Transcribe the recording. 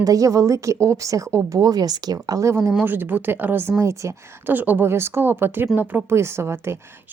Дає великий обсяг обов'язків, але вони можуть бути розмиті, тож обов'язково потрібно прописувати,